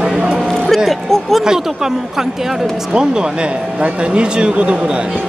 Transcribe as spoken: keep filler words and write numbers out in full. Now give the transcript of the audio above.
これってお温度とかも関係あるんですか？温度はね、だいたいにじゅうごどぐらい。